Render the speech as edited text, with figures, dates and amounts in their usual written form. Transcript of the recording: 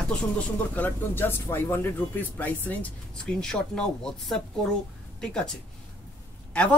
এত সুন্দর সুন্দর colour tone, just 500 rupees price range. Screenshot নাও, হোয়াটসঅ্যাপ করো, ঠিক আছে?